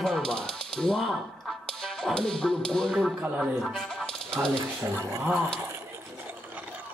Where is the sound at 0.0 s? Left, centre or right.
Centre.